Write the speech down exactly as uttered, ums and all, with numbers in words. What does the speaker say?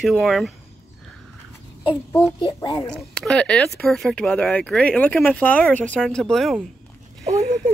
Too warm. It's bullshit weather. It is perfect weather, I agree. And look at my flowers are starting to bloom. Oh, look at